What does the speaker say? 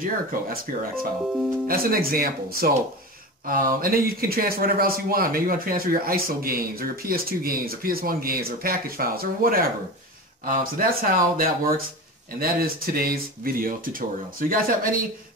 Jericho SPRX file. That's an example. So, and then you can transfer whatever else you want. Maybe you want to transfer your ISO games or your PS2 games or PS1 games or package files or whatever. So that's how that works, and that is today's video tutorial. So you guys have any